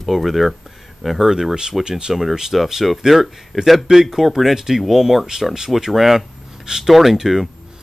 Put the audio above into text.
over there. And I heard they were switching some of their stuff. So if that big corporate entity, Walmart, is starting to switch around, starting to,